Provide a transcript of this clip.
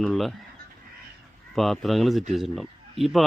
പാത്രങ്ങൾ സെറ്റ് ചെയ്തിട്ടുണ്ടാവും. ഈ.